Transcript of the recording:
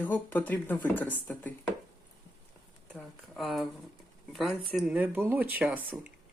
Його потрібно використати. Так, а вранці не було часу.